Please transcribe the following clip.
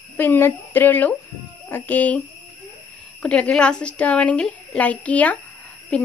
അപ്പോൾ ഇന്ന് ഇത്രയേ ഉള്ളൂ. ഓക്കെ, കുട്ടികൾക്ക് ക്ലാസ് ഇഷ്ടമാവണമെങ്കിൽ ലൈക്ക് ചെയ്യുക. പിന്നെ.